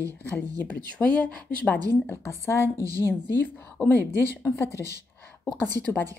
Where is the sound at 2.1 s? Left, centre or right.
Left.